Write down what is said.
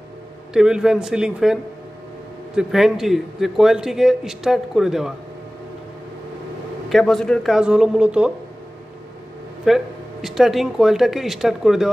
Table fan, ceiling fan, যে ফ্যানটি, যে কয়েলটিকে স্টার্ট করে দেওয়া। ক্যাপাসিটরের কাজ হলো মূলত স্টার্টিং কয়েলটাকে স্টার্ট করে দেওয়া।